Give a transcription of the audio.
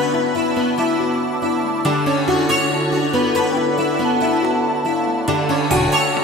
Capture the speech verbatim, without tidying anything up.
(no speech)